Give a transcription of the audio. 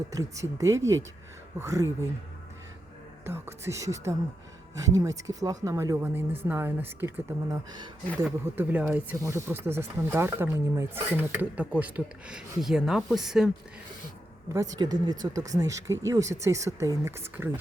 39 гривень. Так, це щось там німецький флаг намальований, не знаю, наскільки там вона де виготовляється. Може, просто за стандартами німецькими. Також тут є написи. 21% знижки. І ось оцей сотейник з кришкою.